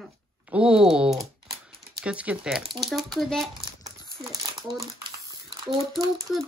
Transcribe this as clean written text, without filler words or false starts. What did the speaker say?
おお、気をつけて。お得です。お得。